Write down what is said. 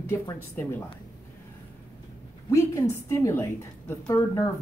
Different stimuli. We can stimulate the third nerve.